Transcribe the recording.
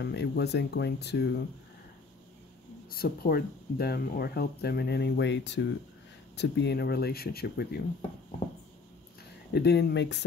It wasn't going to support them or help them in any way to be in a relationship with you. It didn't make